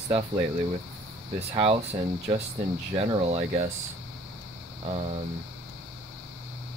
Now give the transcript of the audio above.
Stuff lately with this house and just in general, I guess.